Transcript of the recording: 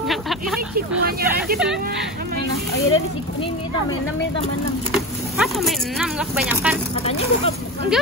Ini cikuanya aja doang. Mana? Oh iya, di sini ini tambah 6, ini tambah 6. Mas sampai 6 enggak kebanyakan. Katanya bukan. Enggak.